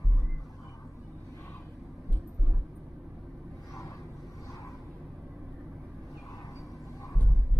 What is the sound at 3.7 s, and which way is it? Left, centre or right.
Vehicle, left.